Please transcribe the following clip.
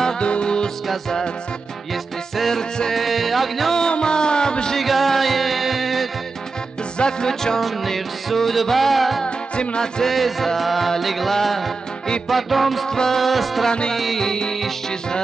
Правду сказать, если сердце огнем обжигает? Заключенных судьба в темноте залегла, и потомство страны исчезает.